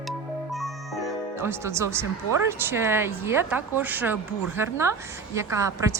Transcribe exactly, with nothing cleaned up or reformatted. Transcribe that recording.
Ось тут зовсім поруч е, є також бургерна, яка працює.